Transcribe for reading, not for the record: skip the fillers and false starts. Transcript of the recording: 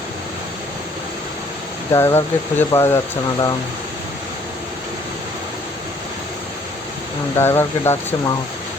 ড্রাইভারকে খুঁজে পাওয়া যাচ্ছে না, দাঁড়ান, ড্রাইভারকে ডাকছে মাহুত।